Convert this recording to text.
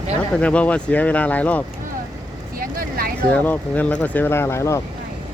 แล้วก็จะบอกว่าเสียเวลาหลายรอบ เออเสียเงินหลายรอบ เสียรอบเงินแล้วก็เสียเวลาหลายรอบ ใช่